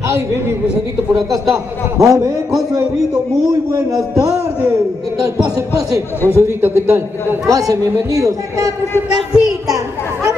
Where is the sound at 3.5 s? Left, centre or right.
Right.